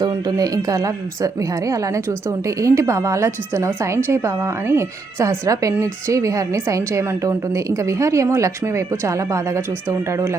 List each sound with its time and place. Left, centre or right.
0.3 s a woman's voice: right